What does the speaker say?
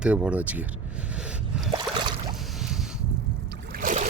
থেকে বড় আজকের।